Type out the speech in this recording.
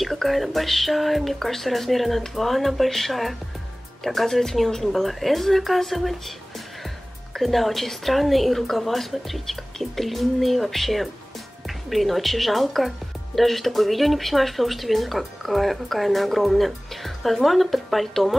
И какая она большая, мне кажется, размера на 2 она большая. И оказывается, мне нужно было S заказывать. Когда очень странные, и рукава, смотрите, какие длинные вообще. Блин, очень жалко. Даже в такое видео не поснимаешь, потому что видно, какая она огромная. Возможно, под пальто.